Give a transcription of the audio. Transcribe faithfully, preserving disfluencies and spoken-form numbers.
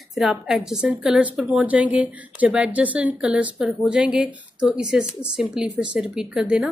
फिर आप adjacent colours पर पहुंच जाएंगे। जब एडजेसेंट कलर्स पर हो जाएंगे तो इसे सिंपली फिर से रिपीट कर देना।